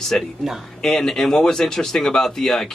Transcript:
City. No. And what was interesting about the